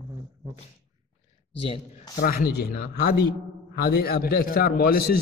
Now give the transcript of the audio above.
Okay، زين، راح نجي هنا، هذه ال abductor pollicis.